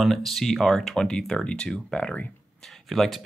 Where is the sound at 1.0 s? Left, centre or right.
Centre.